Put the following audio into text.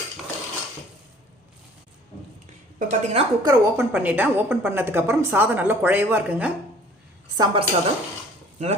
இப்போ பார்த்தீங்கன்னா குக்கரை ஓப்பன் பண்ணிட்டேன். ஓப்பன் பண்ணதுக்கப்புறம் சாதம் நல்லா குழைவாக இருக்குங்க. சாம்பார் சாதம் நல்லா.